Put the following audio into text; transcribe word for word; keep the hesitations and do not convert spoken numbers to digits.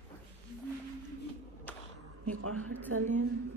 მიყვარხარ ძალიან.